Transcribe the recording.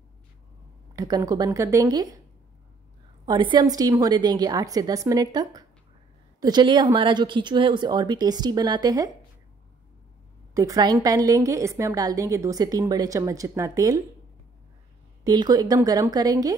ढक्कन को बंद कर देंगे और इसे हम स्टीम होने देंगे 8 से 10 मिनट तक। तो चलिए हमारा जो खींचू है उसे और भी टेस्टी बनाते हैं। तो एक फ्राइंग पैन लेंगे, इसमें हम डाल देंगे 2 से 3 बड़े चम्मच जितना तेल। तेल को एकदम गर्म करेंगे।